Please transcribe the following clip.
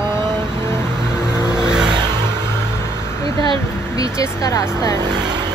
और इधर बीचेस का रास्ता है।